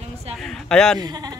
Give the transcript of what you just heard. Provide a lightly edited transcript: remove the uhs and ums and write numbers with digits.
Ayan.